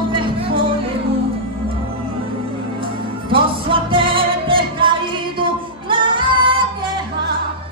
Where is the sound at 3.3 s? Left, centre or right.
Centre.